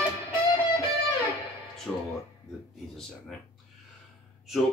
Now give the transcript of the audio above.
So he does that, right? So.